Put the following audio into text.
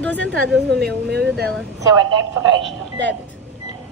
Duas entradas no meu, o meu e o dela. Seu é débito ou crédito? Débito.